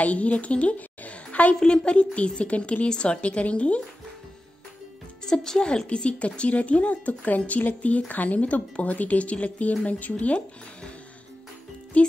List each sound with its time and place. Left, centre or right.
0.0 s a child's voice: left
5.2 s speech: centre
6.0 s speech: left
10.1 s speech: left
11.9 s speech: left